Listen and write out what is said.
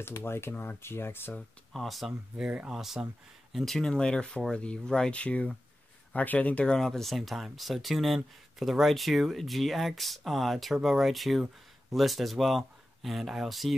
Lycanroc GX, so awesome, very awesome. And tune in later for the Raichu. Actually, I think they're going up at the same time. So tune in for the Raichu GX, Turbo Raichu list as well. And I'll see you.